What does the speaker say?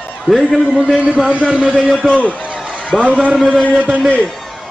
వెహికల్కి ముందేంటి, బాబు గారి మీద వేయొద్దు, బాబు గారి మీద వేయొద్దండి.